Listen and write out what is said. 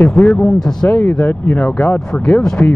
If we're going to say that, you know, God forgives people,